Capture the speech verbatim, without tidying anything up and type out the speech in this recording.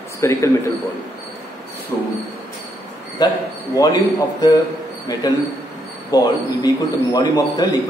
Spherical metal ball. So that volume of the metal ball will be equal to volume of the liquid.